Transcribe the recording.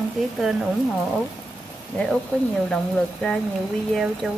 Ký kênh ủng hộ Út để Út có nhiều động lực ra nhiều video cho.